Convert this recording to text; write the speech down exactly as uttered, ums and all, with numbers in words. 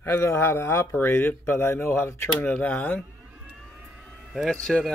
I don't know how to operate it, but I know how to turn it on. That's it.